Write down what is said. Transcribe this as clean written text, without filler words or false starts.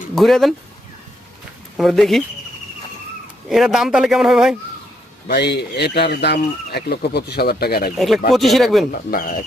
ঘুরে দেন, আমরা দেখি। এটার দাম তাহলে কেমন হবে ভাই? ভাই, এটার দাম 1,25,000 টাকা রাখবেন। 1,25,000 রাখবেন? না।